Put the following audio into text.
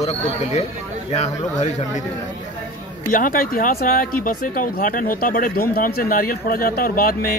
गोरखपुर के लिए यहाँ हम लोग हरी झंडी दिखाएंगे। यहाँ का इतिहास रहा है कि बसें का उद्घाटन होता, बड़े धूमधाम से नारियल फोड़ा जाता और बाद में।